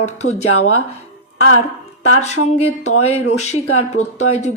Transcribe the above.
অর্থ যাওয়া, আর তার সঙ্গে তয় রসিকার প্রত্যয়।